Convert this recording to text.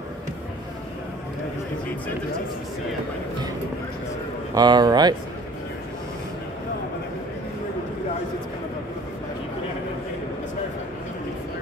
All right.